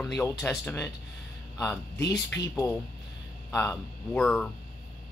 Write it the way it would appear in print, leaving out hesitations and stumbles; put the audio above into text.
the Old Testament. These people were